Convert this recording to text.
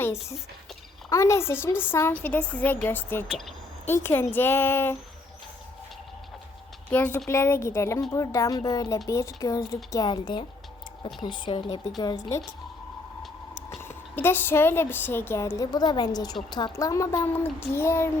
Siz. Ama neyse, şimdi Sanfi'de size göstereceğim. İlk önce gözlüklere gidelim. Buradan böyle bir gözlük geldi. Bakın, şöyle bir gözlük. Bir de şöyle bir şey geldi. Bu da bence çok tatlı ama ben bunu giyer.